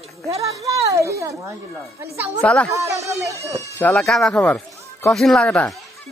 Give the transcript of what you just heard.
साला, साला, काबा खबर? कसिन लागता?